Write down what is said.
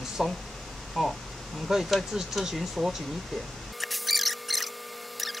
松哦，我们可以再自行锁紧一点。